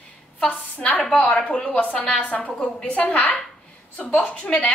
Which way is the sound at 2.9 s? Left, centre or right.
Left.